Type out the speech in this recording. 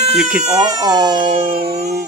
You kiss. Uh-oh.